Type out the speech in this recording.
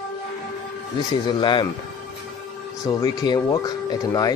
This is a lamp, so we can work at night.